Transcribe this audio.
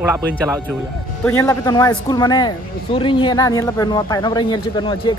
ᱚᱲᱟᱜ ᱵᱟᱹᱧ ᱪᱟᱞᱟᱣ ᱦᱚᱪᱚᱣᱟᱭᱟ᱾ ᱛᱚ ᱧᱮᱞ ᱫᱟᱯᱮ ᱛᱚ ᱱᱚᱣᱟ ᱥᱠᱩᱞ ᱢᱟᱱᱮ ᱥᱩᱨ ᱨᱤᱧ ᱦᱮᱡ ᱮᱱᱟ, ᱧᱮᱞ ᱫᱟᱯᱮ ᱱᱚᱣᱟ ᱛᱟᱭᱱᱚᱢ ᱨᱮ ᱧᱮᱞ ᱦᱚᱪᱚ ᱯᱮ ᱱᱚᱣᱟ ᱪᱮᱫ।